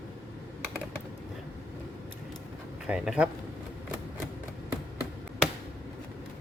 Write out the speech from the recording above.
ไข่นะครับ